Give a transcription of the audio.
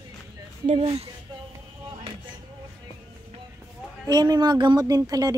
Diba? Ayan, may mga gamot din pala.